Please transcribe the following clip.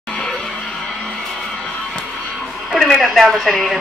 Goedemiddag dames en heren.